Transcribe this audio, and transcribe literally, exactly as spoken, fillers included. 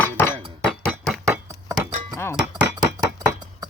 แห้ง อ้าว